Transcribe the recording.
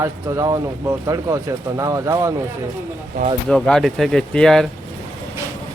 આજ તો જવાનું બહુ તડકો છે, તો નાવા જવાનું છે. તો આજ જો ગાડી થઈ ગઈ તૈયાર.